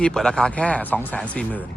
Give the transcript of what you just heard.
ที่เปิดราคาแค่ 240,000